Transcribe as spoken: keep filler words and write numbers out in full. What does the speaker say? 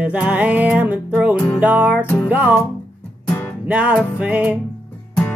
As I am at throwing darts and golf, not a fan.